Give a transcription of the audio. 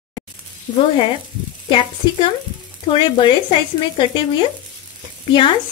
वो है कैप्सिकम थोड़े बड़े साइज में कटे हुए, प्याज।